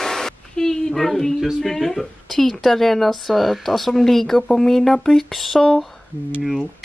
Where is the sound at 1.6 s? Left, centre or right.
Centre.